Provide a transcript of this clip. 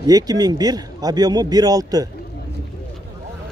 2001, объему 1.6.